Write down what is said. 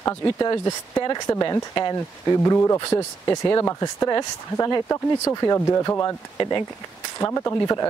Als u thuis de sterkste bent en uw broer of zus is helemaal gestrest, zal hij toch niet zoveel durven, want ik denk, laat me toch liever.